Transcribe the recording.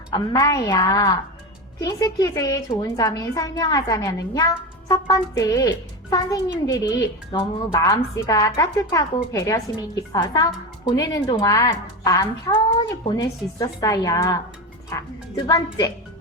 엄마예요. 핑스키즈의 좋은 점을 설명하자면요. 첫 번째, 선생님들이 너무 마음씨가 따뜻하고 배려심이 깊어서 보내는 동안 마음 편히 보낼 수 있었어요. 자, 두 번째.